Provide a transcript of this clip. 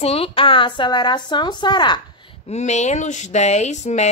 Sim, a aceleração será menos 10